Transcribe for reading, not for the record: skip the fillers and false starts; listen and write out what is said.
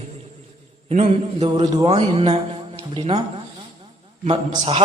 இன்னும் இந்த ஒரு துவா என்ன அப்படின்னா,